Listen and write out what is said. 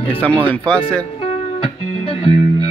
Estamos en fase.